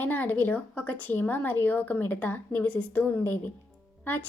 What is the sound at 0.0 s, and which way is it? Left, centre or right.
Speech, left.